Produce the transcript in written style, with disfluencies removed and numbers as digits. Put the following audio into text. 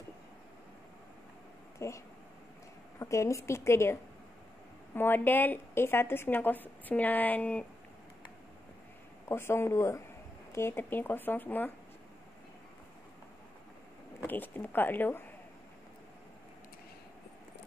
Okey, ni speaker dia. Model A19902. Okey, tepi ni kosong semua. Okey, kita buka dulu.